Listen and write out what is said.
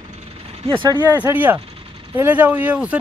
ये सड़िया है, सड़िया ये ले जाओ, ये उसे।